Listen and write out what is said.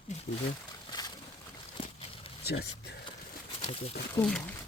이제 저스트.